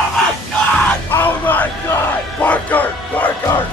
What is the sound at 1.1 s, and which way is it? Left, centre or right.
Yell, left.